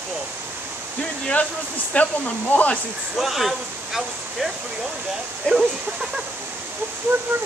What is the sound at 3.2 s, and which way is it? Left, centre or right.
Speech, centre.